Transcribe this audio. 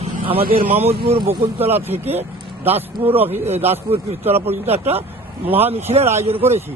আমাদের মামুদপুর বকুলতলা থেকে দাসপুর পীরতলা পর্যন্ত একটা মহামিছিলের আয়োজন করেছি।